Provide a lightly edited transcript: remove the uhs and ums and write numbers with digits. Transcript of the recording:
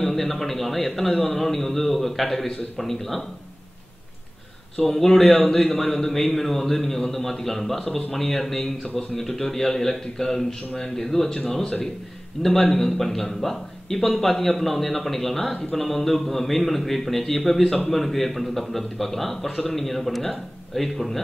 வந்து என்ன பண்ணிக்கலாம்னா எத்தனை இது வந்தாலும் நீங்கள் வந்து கேட்டகரிஸ் வைஸ் பண்ணிக்கலாம். ஸோ உங்களுடைய வந்து இந்த மாதிரி வந்து மெயின் மெனு வந்து நீங்கள் வந்து மாற்றிக்கலாம் நண்பா. சப்போஸ் மணி ஏர்னிங், சப்போஸ் நீங்கள் tutorial, electrical, instrument எது வச்சிருந்தாலும் சரி இந்த மாதிரி நீங்கள் வந்து பண்ணிக்கலாம் நண்பா. இப்போ வந்து பார்த்தீங்க அப்படின்னா வந்து என்ன பண்ணிக்கலாம்னா இப்போ நம்ம வந்து main menu create பண்ணியாச்சு. இப்போ எப்படி sub menu create பண்ணுறது அப்படின்றத பற்றி பார்க்கலாம். ஃபர்ஸ்ட் வந்து நீங்கள் என்ன பண்ணுங்கள், ரைட் கொடுங்க.